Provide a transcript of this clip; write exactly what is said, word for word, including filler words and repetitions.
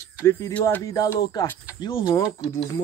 Preferiu a vida louca e o ronco dos.